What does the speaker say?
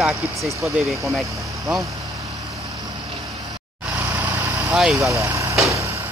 Aqui pra vocês poderem ver como é que tá, tá bom? Aí, galera.